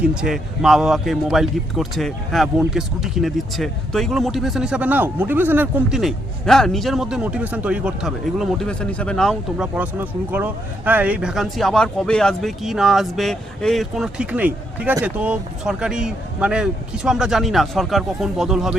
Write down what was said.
কিনছে, মা বাবাকে মোবাইল গিফট করছে, হ্যাঁ, বোনকে স্কুটি কিনে দিচ্ছে। তো এইগুলো মোটিভেশন হিসাবে নাও, মোটিভেশনের কমতি নেই। হ্যাঁ, নিজের মধ্যে মোটিভেশন তৈরি করতে হবে, এগুলো মোটিভেশন হিসাবে নাও, তোমরা পড়াশোনা শুরু করো। হ্যাঁ, এই ভ্যাকান্সি আবার কবে আসবে কি না আসবে এই কোনো ঠিক নেই, ঠিক আছে? তো সরকারি মানে কিছু আমরা জানি না সরকার কখন বদল হবে।